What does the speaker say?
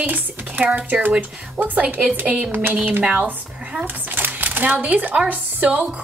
Chase character, which looks like it's a Minnie Mouse, perhaps. Now these are so